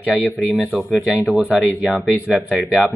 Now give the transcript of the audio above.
चाहिए, फ्री में सॉफ्टवेयर चाहिए, तो वो सारे यहाँ पे इस वेबसाइट पे। आप।